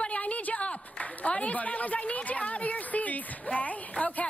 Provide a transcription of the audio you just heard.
I need you up. Audience members, I need you out of your seats. Okay? Okay.